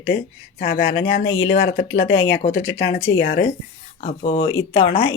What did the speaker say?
സാധാരണ ഞാൻ നെയ്യിൽ വറുത്തിട്ടുള്ള തേങ്ങാക്കൊത്തിട്ടിട്ടാണ് ചെയ്യാറ്. അപ്പോൾ ഇത്തവണ.